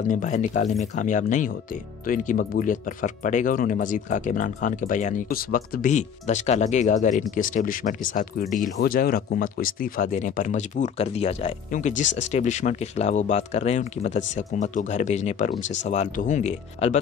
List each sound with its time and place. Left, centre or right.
0.1 s speech: left